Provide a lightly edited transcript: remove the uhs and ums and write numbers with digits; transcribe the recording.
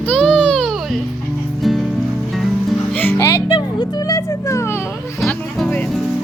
পুতুল, একটা পুতুল আছে তো, আনন্দ পেয়েছে।